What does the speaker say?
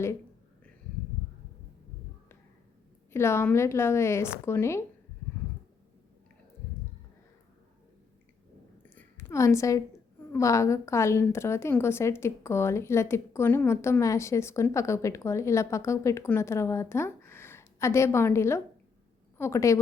ఇలా ఆమ్లెట్ లాగా వేసుకొని వన్ సైడ్ బాగా కాలిన తర్వాత ఇంకో సైడ్ తిప్పుకోవాలి. ఇలా తిప్పుకొని మొత్తం మ్యాష్ చేసుకొని పక్కకు పెట్టుకోవాలి. ఇలా పక్కకు పెట్టుకున్న తర్వాత అదే బాండీలో ఒక టేబుల్.